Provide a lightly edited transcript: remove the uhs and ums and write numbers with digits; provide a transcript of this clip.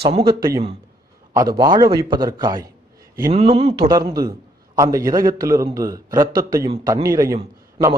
சமூகத்தையும் அதை வாழ வைப்பதற்காய் இன்னும் தொடர்ந்து அந்த இதயத்திலிருந்து இரத்தத்தையும் தண்ணீரையும்.